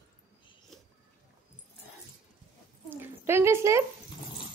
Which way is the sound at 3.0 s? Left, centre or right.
Centre.